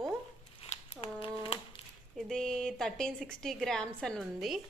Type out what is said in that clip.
ఇది 1360 గ్రామ్స్ అని ఉంది.